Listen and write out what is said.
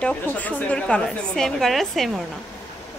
এটাও খুব সুন্দর colour, same colour same ওড়না।